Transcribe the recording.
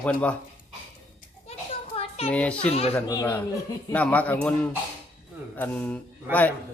เพิ่นบ่ เมชินว่าซั่นเพิ่นว่าน้ำมักองุ่น อันไว้